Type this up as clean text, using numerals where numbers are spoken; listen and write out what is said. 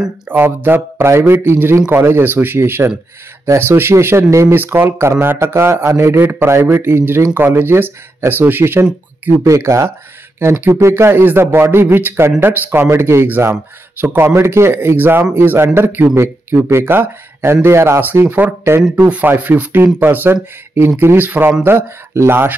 Of the Private Engineering College Association. The association name is called Karnataka Unaided Private Engineering Colleges Association, KUPECA, and KUPECA is the body which conducts COMEDK exam. So COMEDK exam is under KUPECA, and they are asking for 10 to 15% increase from the last.